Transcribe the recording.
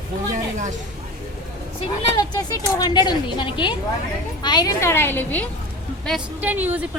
చిన్నది వచ్చేసి 200 ఉంది మనకి. ఐరన్ కడాయిలు ఇవి best and use ఇప్పుడు.